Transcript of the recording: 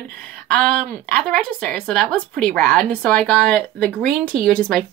At the register. So that was pretty rad. So I got the green tea, which is my